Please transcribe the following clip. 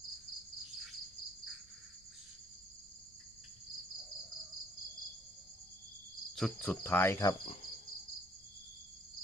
ชุดสุดท้ายครับ